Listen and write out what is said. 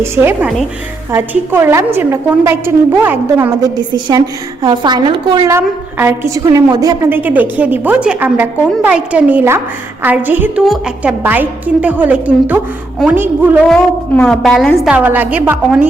এসে মানে ঠিক করলাম যে আমরা কোন বাইকটা নিব, একদম আমাদের ডিসিশন ফাইনাল করলাম। আর কিছুক্ষণের মধ্যে আপনাদেরকে দেখিয়ে দিব যে আমরা কোন বাইকটা নিলাম। আর যেহেতু একটা বাইক কিনতে হলে কিন্তু অনেকগুলো ব্যালেন্স দেওয়া লাগে বা অনেক।